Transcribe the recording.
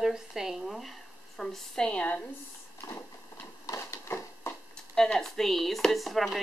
Other thing from Sands, and that's these. This is what I'm going